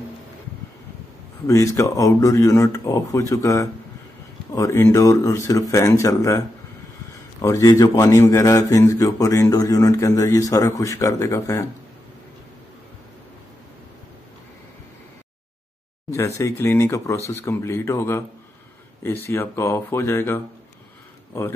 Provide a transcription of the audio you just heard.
अभी इसका outdoor unit of हो चुका है और इंडोर और सिर्फ फैन चल रहा है। और ये जो पानी वगैरह है फिन्स के ऊपर इंडोर यूनिट के अंदर, ये सारा खुश्क कर देगा फैन। जैसे ही क्लीनिंग का प्रोसेस कंप्लीट होगा, एसी आपका ऑफ हो जाएगा और।